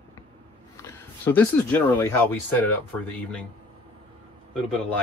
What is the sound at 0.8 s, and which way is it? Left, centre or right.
Speech, centre.